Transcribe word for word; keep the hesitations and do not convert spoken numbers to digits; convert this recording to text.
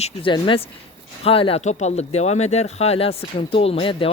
Düzelmez. Hala topallık devam eder. Hala sıkıntı olmaya devam.